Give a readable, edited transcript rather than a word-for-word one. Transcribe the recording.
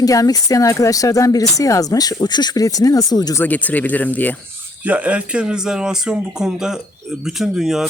Gelmek isteyen arkadaşlardan birisi yazmış, uçuş biletini nasıl ucuza getirebilirim diye. Ya erken rezervasyon bu konuda bütün dünya.